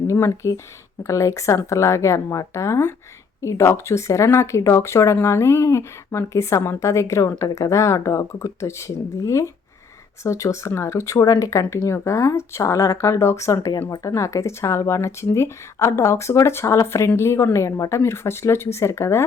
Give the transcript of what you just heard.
మనకి ఇంకా లైక్స్ అంతలాగే అనమాట. ఈ డాగ్ చూసారా? నాకు ఈ డాగ్ చూడంగానే మనకి సమంత దగ్గర ఉంటుంది కదా, ఆ డాగ్ గుర్తొచ్చింది. సో చూస్తున్నారు చూడండి కంటిన్యూగా చాలా రకాల డాగ్స్ ఉంటాయి అనమాట. నాకైతే చాలా బాగా నచ్చింది. ఆ డాగ్స్ కూడా చాలా ఫ్రెండ్లీగా ఉన్నాయి అనమాట. మీరు ఫస్ట్లో చూసారు కదా.